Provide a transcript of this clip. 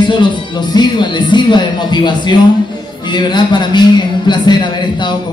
Eso les sirva de motivación y de verdad para mí es un placer haber estado con